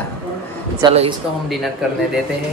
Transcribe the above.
चलो इसको हम डिनर करने देते हैं।